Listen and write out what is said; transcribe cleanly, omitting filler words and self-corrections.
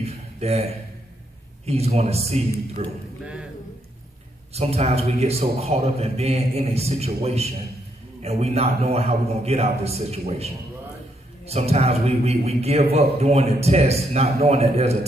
That he's going to see you through. Amen. Sometimes we get so caught up in being in a situation and we not knowing how we're going to get out of this situation. Sometimes we give up doing the test, not knowing that there's a